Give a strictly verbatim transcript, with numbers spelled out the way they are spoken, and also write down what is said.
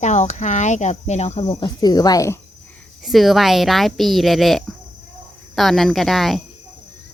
เจ้าขายกับแม่น้องขมุกก็ซื้อไว้ ซื้อไว้หลายปีเลยแหละ ตอนนั้นก็ได้